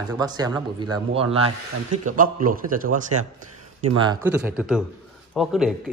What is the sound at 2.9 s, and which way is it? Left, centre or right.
Speech, right.